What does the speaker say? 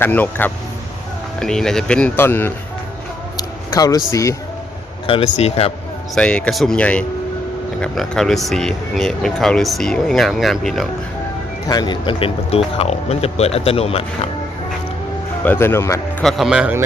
กันนกครับ อันนี้น่าจะเป็นต้น ข้าวฤาษี ข้าวฤาษีครับ ใส่กระสุมใหญ่ นะครับนะข้าวฤาษีอันนี้เป็นข้าวฤาษีโอ้ยงามงามพี่น้อง ทางนี้มันเป็นประตูเขา มันจะเปิดอัตโนมัติครับ เปิดอัตโนมัติเข้ามาข้างใน